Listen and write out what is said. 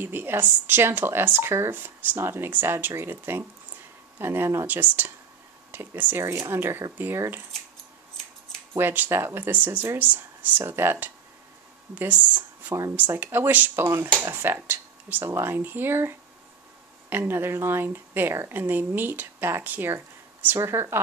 The S, gentle S curve. It's not an exaggerated thing. And then I'll just take this area under her beard, wedge that with the scissors so that this forms like a wishbone effect. There's a line here and another line there, and they meet back here. That's where her